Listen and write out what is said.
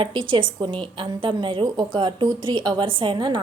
పట్టించేసుకుని అంతా మీరు ఒక 2-3 అవర్స్ అయినా.